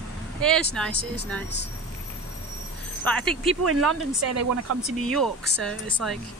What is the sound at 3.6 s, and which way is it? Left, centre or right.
Speech, right.